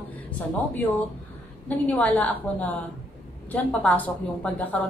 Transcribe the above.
sa nobyo. Naniniwala ako na dyan papasok yung pagkakaroon.